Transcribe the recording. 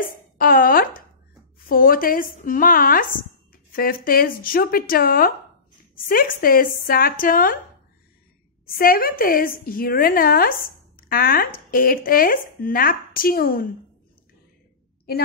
Earth, fourth is Mars, fifth is Jupiter, sixth is Saturn, seventh is Uranus and eighth is Neptune. In